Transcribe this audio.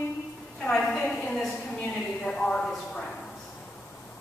And I think in this community that are his friends.